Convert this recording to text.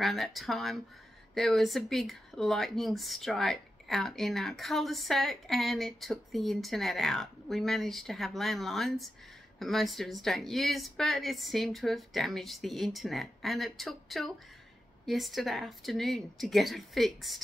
Around that time, there was a big lightning strike out in our cul-de-sac and it took the internet out. We managed to have landlines that most of us don't use, but it seemed to have damaged the internet, and it took till yesterday afternoon to get it fixed.